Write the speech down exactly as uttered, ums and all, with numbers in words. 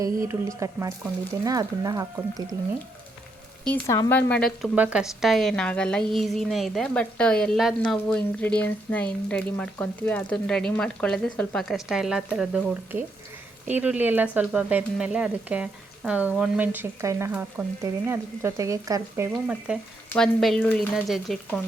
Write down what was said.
ಈರುಳ್ಳಿ ಕಟ್ ಮಾಡ್ಕೊಂಡಿದ್ದೀನಿ, ಅದನ್ನು ಹಾಕ್ಕೊತಿದ್ದೀನಿ. ಈ ಸಾಂಬಾರು ಮಾಡೋದು ತುಂಬ ಕಷ್ಟ ಏನಾಗಲ್ಲ, ಈಸಿನೇ ಇದೆ. ಬಟ್ ಎಲ್ಲದು ನಾವು ಇಂಗ್ರೀಡಿಯೆಂಟ್ಸ್ನ ಏನು ರೆಡಿ ಮಾಡ್ಕೊತೀವಿ ಅದನ್ನು ರೆಡಿ ಮಾಡ್ಕೊಳ್ಳೋದೇ ಸ್ವಲ್ಪ ಕಷ್ಟ, ಎಲ್ಲ ಥರದ್ದು ಹುಡುಕಿ. ಈರುಳ್ಳಿ ಎಲ್ಲ ಸ್ವಲ್ಪ ಬೆಂದಮೇಲೆ ಅದಕ್ಕೆ ಒಣಮೆಣ್ಸಿನ್ಕಾಯಿನ ಹಾಕ್ಕೊತಿದ್ದೀನಿ. ಅದ್ರ ಜೊತೆಗೆ ಕರಿಬೇವು ಮತ್ತು ಒಂದು ಬೆಳ್ಳುಳ್ಳಿನ ಜಜ್ಜಿಟ್ಕೊಂಡು.